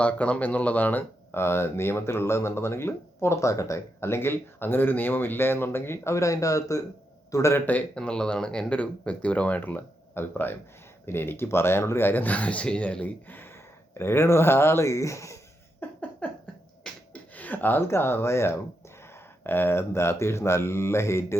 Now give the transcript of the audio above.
പുറത്താക്കണം എന്നുള്ളതാണ് നിയമത്തിലുള്ളതെന്നുണ്ടെന്നുണ്ടെങ്കിൽ പുറത്താക്കട്ടെ, അല്ലെങ്കിൽ അങ്ങനെ ഒരു നിയമമില്ല എന്നുണ്ടെങ്കിൽ അവരതിന്റെ അകത്ത് തുടരട്ടെ എന്നുള്ളതാണ് എന്റെ ഒരു വ്യക്തിപരമായിട്ടുള്ള അഭിപ്രായം. പിന്നെ എനിക്ക് പറയാനുള്ളൊരു കാര്യം എന്താണെന്ന് വെച്ച് കഴിഞ്ഞാൽ, രേണു ആൾക്ക് അറിയാം എന്താ അത്യാവശ്യം നല്ല ഹേറ്റ്.